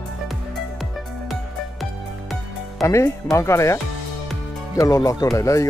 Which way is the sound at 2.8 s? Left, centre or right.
Left.